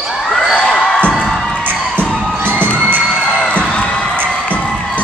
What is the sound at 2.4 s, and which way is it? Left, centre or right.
Children shouting, right.